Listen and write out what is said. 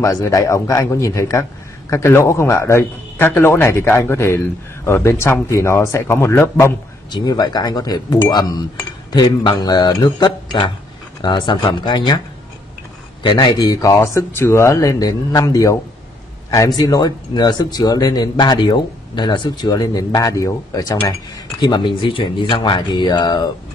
Mà dưới đáy ống các anh có nhìn thấy các cái lỗ không ạ? Đây, các cái lỗ này thì các anh có thể ở bên trong thì nó sẽ có một lớp bông. Chính vì vậy các anh có thể bù ẩm thêm bằng nước cất vào sản phẩm các anh nhé. Cái này thì có sức chứa lên đến 5 điếu. À, em xin lỗi, sức chứa lên đến 3 điếu. Đây là sức chứa lên đến 3 điếu ở trong này. Khi mà mình di chuyển đi ra ngoài thì